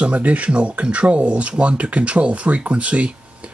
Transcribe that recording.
Some additional controls, one to control frequency.